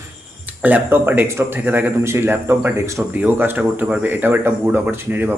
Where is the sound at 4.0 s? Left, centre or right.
Right.